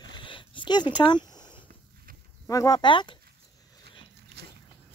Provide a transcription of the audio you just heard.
Excuse me, Tom. You want to go out back?